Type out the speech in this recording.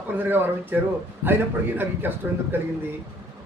తప్పనిసరిగా వరం ఇచ్చారు, అయినప్పటికీ నాకు ఈ కష్టం ఎందుకు కలిగింది?